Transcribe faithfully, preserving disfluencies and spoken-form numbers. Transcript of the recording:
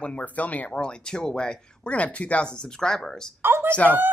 When we're filming it, we're only two away. We're gonna have two thousand subscribers. Oh my So